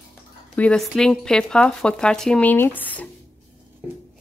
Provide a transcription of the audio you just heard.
with a sling paper for 30 minutes.